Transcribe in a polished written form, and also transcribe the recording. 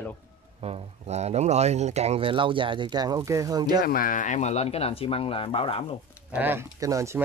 Luôn. Là đúng rồi, càng về lâu dài thì càng ok hơn chứ. Nếu mà em mà lên cái nền xi măng là em bảo đảm luôn. À, cái nền xi măng.